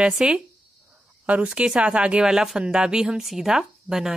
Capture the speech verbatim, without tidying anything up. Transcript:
से, और उसके साथ आगे वाला फंदा भी हम सीधा बना।